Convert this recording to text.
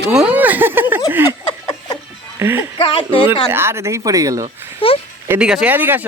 আরে দেখি পড়ে গেল। এদিকে আসো, এদিকে আসো।